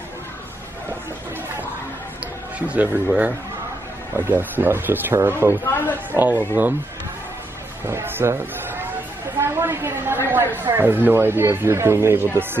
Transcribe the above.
She's everywhere. I guess not just her, both all of them. That's it. I have no idea if you're being able to see.